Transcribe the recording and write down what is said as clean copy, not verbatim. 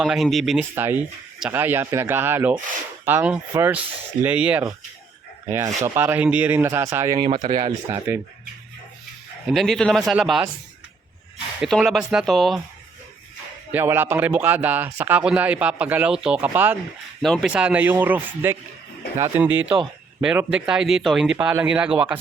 Mga hindi binistay, tsaka yan, pinaghahalo pang first layer. Ayan, so para hindi rin nasasayang yung materials natin. And then dito naman sa labas, itong labas na to, yan, wala pang rebukada, saka ko na ipapagalaw to kapag naumpisa na yung roof deck natin dito. May roof deck tayo dito, hindi pa nga lang ginagawa kasi.